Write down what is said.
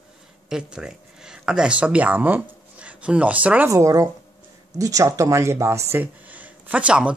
e 3. Adesso abbiamo sul nostro lavoro 18 maglie basse. Facciamo.